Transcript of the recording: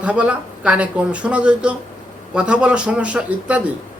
বলা, কানে কম শোনা যেত, কথা বলার সমস্যা ইত্যাদি।